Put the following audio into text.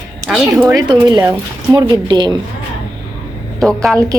আমি ধরি, তুমি লাও। মুরগির ডিম। তো কালকে।